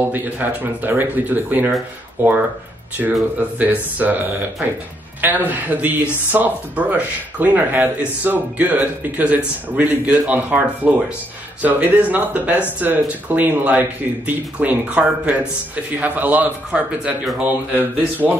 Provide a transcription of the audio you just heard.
The attachments directly to the cleaner or to this pipe. And the SoftBrush cleaner head is so good because it's really good on hard floors. So it is not the best to clean like deep clean carpets. If you have a lot of carpets at your home, this won't